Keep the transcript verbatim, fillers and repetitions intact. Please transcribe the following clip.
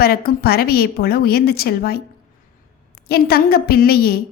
பறக்கும் பறவையைப் போல உயர்ந்து செல்வாய். என் தங்க பிள்ளையே.